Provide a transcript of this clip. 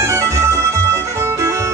(no speech)